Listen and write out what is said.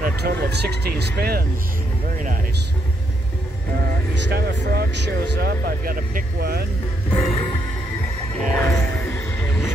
A total of 16 spins. Very nice. Each time a frog shows up, I've got to pick one. And it is